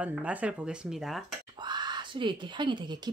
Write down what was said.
맛을 보겠습니다. 와, 술이 이렇게 향이 되게